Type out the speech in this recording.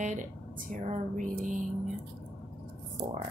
Tarot reading for.